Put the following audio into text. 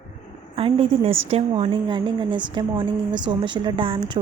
And ఇది next day morning అండి. ఇంకా next day morning ఇంకా సోమశిల డ్యామ్.